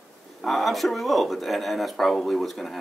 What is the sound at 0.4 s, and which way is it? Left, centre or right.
Speech, centre.